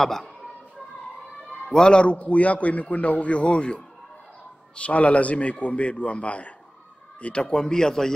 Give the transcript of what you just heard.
Wala rukuu yako imekwenda hovyo hovyo, swala lazima ikuombee dua mbaya, itakwambia.